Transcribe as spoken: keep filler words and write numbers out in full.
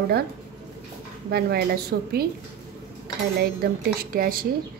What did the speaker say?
आवडल. बनवायला सोपी, खायला एकदम टेस्टी अशी.